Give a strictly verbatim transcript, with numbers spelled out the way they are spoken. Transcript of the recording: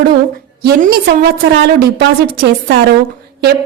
ఎన్ని సంవత్సరాలు డిపాజిట్ చేస్తారో.